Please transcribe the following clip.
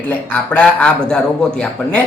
એટલે આપણા આ બધા રોગોથી આપણને.